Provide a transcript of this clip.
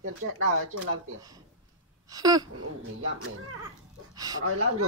ចេះដើរចេះឡើងទៀតអូនេះយ៉ាប់មែនអត់ឲ្យឡើង។